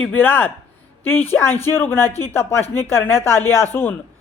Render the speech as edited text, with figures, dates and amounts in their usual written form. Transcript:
शिबिरात 380 रुग्णांची तपासणी करण्यात आली असून.